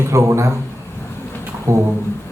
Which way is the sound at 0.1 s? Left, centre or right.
Right.